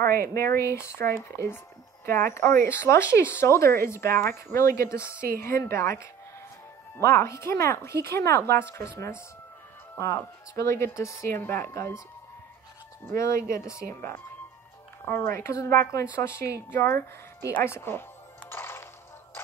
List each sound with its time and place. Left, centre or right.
0.0 s speech: left
13.0 s speech: left
15.0 s speech: left
15.9 s speech: left
18.4 s music: left